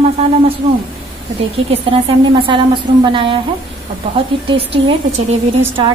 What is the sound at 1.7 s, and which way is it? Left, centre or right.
A woman's voice, right.